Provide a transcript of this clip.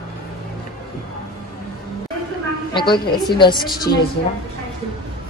मेरे को एक ऐसी वेस्ट चाहिए थी ना।